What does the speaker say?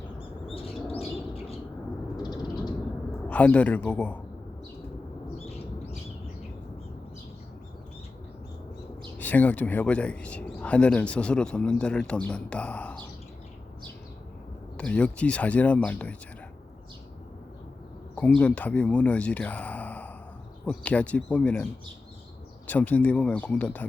하늘을 보고 생각 좀 해보자 이거지. 하늘은 스스로 돕는 자를 돕는다. 또 역지사지란 말도 있잖아. 공전탑이 무너지랴. 뭐 기아집 보면은 첨성대 보면 공전탑.